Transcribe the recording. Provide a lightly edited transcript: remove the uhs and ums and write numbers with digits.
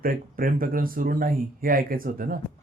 प्रेम प्रकरण सुरू नाही हे ऐकायचं होतं ना?